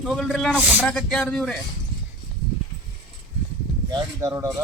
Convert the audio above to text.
ಹೋಗಲ್ರಿಲ್ಲ, ನಾವು ಕುಂಡ್ರಾಕತ್ಯಾರ್ದಿವ್ರಿ. ಬ್ಯಾಡ್ರಿ ಧಾರವಾಡ.